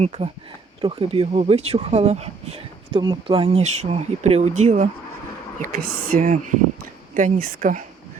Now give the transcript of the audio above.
Трохи б його вичухала в тому плані, що і приоділа якась теніска.